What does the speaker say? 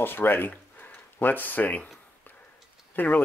Almost ready. Let's see. Didn't really